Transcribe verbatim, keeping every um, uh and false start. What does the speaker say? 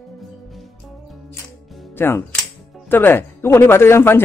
这样子，对不对？如果你把这个样翻起来。